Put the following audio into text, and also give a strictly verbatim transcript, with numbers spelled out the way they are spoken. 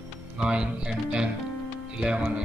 nine and ten, eleven.